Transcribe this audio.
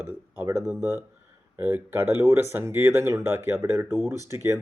അവിടെ നിന്ന് കടലോര സങ്കേതങ്ങളുണ്ടാക്കി അവിടെ ഒരു ടൂറിസ്റ്റ്.